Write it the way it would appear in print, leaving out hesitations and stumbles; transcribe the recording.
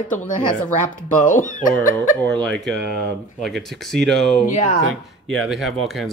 The one that has a wrapped bow. Or like a tuxedo thing. Yeah, they have all kinds.